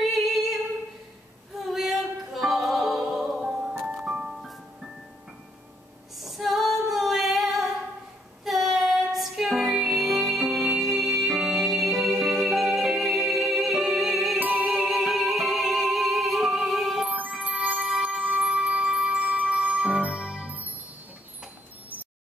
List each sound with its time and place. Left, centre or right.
0.0 s music: centre
1.7 s music: centre
6.1 s female singing: centre
8.5 s music: centre
14.4 s music: right
14.9 s music: centre
17.0 s music: right